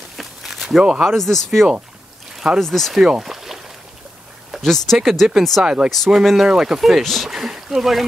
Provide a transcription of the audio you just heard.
Yo, how does this feel? How does this feel? Just take a dip inside, like swim in there like a fish. Feels like I'm